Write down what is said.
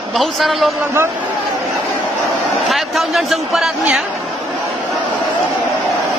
बहुत सारा लोग, लगभग 5000 से ऊपर आदमी है।